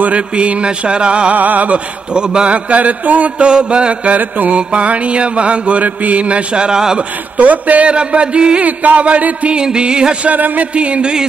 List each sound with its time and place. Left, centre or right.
0.0 s mantra: right
1.3 s mantra: right
2.1 s mantra: right
3.4 s mantra: right
4.1 s mantra: right
7.3 s mantra: right
7.9 s mantra: right
8.6 s a sound: right
9.0 s mantra: right
9.6 s mantra: right
10.3 s a sound: right
10.8 s mantra: right